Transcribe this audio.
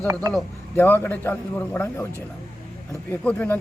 सरतलो, देवा कडेन चॅलेंज करून कोणाक घेवचें ना. आनी एकूच विनंती.